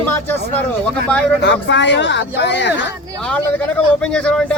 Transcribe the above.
మార్చేస్తున్నారు. ఒక బాయ్ రెండు అబ్బాయో అబ్బాయా. వాళ్ళది కనుక ఓపెన్ చేశారంటే.